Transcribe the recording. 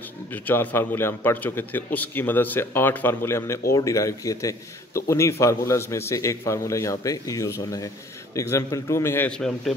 जो चार फार्मूले हम पढ़ चुके थे उसकी मदद से आठ फार्मूले हमने और डिराइव किए थे, तो उन्हीं फार्मूलाज में से एक फार्मूला यहाँ पे यूज़ होना है। एग्जाम्पल 2 में है, इसमें हम।